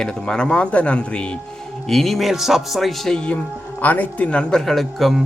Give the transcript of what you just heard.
எனது மனமார்ந்த நன்றி. இனிமேல் சப்ஸ்கிரைப் செய்யும் அனைத்து நண்பர்களுக்கும்.